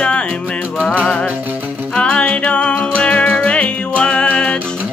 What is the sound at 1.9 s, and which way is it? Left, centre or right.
Music, centre.